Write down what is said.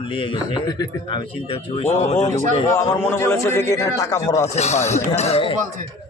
নিয়ে গেছে, আমি চিন্তা করছি ওই ও ও আমার মনে বলেছে যে কি এখানে টাকা ভরা আছে ভাই। বলছে।